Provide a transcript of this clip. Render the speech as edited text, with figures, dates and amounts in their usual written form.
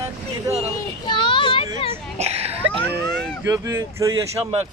7 Aralık 2023 Göbü Köy Yaşam Merkezi.